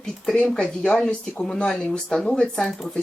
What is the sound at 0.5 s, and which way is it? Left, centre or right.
Speech, left.